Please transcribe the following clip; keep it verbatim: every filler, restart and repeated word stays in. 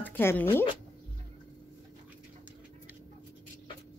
كاملين.